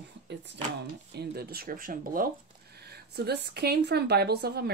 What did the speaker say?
It's down in the description below. So this came from Bibles of America.